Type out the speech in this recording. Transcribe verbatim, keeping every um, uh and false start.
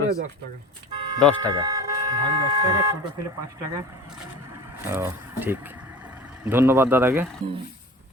দশ টাকা। দশ টাকা। ভারী দশ টাকা, ছোটো খেলে পাঁচ টাকা। ও ঠিক, ধন্যবাদ দাদাকে।